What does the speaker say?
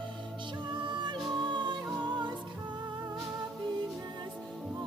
Shall I ask happiness?